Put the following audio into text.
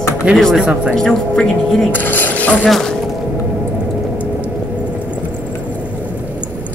Hit it with something. There's no friggin' hitting. Oh god.